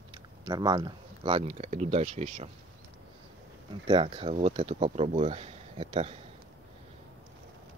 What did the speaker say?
Нормально. Ладненько, иду дальше еще. Так, вот эту попробую. Это.